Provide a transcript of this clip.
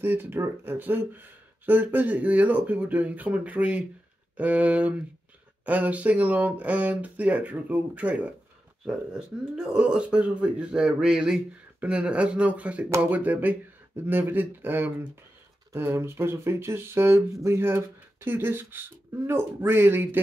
Theatre director. So it's basically a lot of people doing commentary, and a sing-along and theatrical trailer. So there's not a lot of special features there really. But then as an old classic, why would there be? They never did special features. So we have two discs, not really.